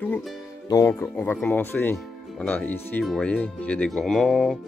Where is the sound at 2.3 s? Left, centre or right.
Left.